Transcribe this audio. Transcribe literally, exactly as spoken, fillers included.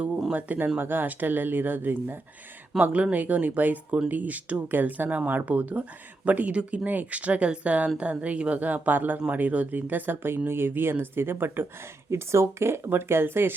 ಮತ್ತು ನನ್ನ ಮಗ ಹಾಸ್ಟೆಲಲ್ಲಿ ಇರೋದ್ರಿಂದ ಮಗಳನ್ನ ಹೇಗೋ ನಿಭಾಯಿಸ್ಕೊಂಡು ಇಷ್ಟು ಕೆಲಸನ ಮಾಡ್ಬೋದು. ಬಟ್ ಇದಕ್ಕಿಂತ ಎಕ್ಸ್ಟ್ರಾ ಕೆಲಸ ಅಂತ ಅಂದರೆ ಇವಾಗ ಪಾರ್ಲರ್ ಮಾಡಿರೋದ್ರಿಂದ ಸ್ವಲ್ಪ ಇನ್ನೂ ಹೆವಿ ಅನ್ನಿಸ್ತಿದೆ. But it's okay. But ಕೆಲಸ ಎಷ್ಟು.